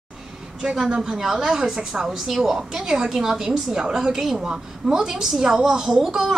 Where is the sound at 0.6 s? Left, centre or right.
Centre.